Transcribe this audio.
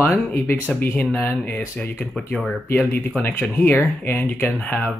Ibig sabihin nan is you can put your PLDT connection here and you can have